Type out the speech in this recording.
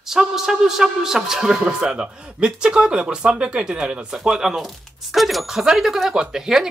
しゃぶしゃぶしゃぶしゃぶしゃぶ。これさ、めっちゃ可愛くない？これ300円手に入るのってさ、こうやって使いっていうか飾りたくない？こうやって部屋に。